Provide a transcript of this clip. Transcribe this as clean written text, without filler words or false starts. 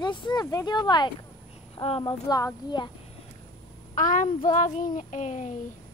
This is a video like a vlog, yeah. I'm vlogging a